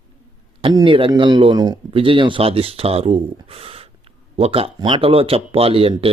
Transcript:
అన్ని రంగంలోనూ విజయం సాధిస్తారు. ఒక మాటలో చెప్పాలి అంటే.